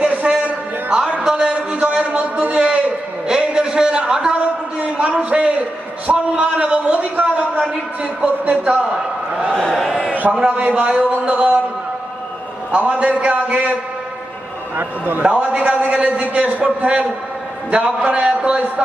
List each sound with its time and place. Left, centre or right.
0.0 s a sound: right
2.3 s a man's voice: right
2.6 s a sound: right
4.8 s a man's voice: right
9.5 s speech: left
9.7 s a man's voice: centre
10.4 s a man's voice: right
12.7 s a man's voice: right
14.8 s a man's voice: right
15.2 s a man's voice: right